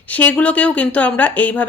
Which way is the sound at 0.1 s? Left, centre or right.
Centre.